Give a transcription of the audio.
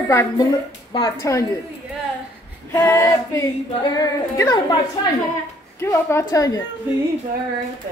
By Tanya. Happy birthday. Get over by Tanya. Get up by Tanya. Happy birthday.